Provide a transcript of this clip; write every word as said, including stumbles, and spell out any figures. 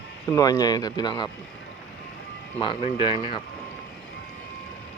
หน่วยใหญ่แต่พี่น้องครับ หมากแดงๆนี่ครับ